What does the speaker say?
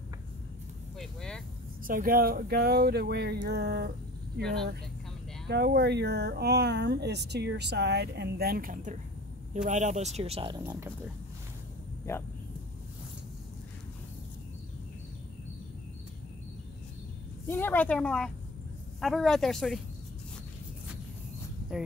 Wait, where? So go to where your When I'm coming down? Go where your arm is to your side and then come through. Your right elbow's to your side and then come through. Yep. You can hit right there, Malaya. I'll be right there, sweetie. There you